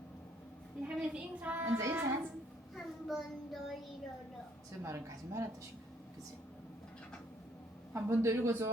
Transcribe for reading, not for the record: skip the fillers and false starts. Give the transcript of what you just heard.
할머니한테 인사. 앉아 인사. 한 번 더 일어나. 저 말은 가지 마라 뜻인가. 그지? 한 번 더 읽어줘.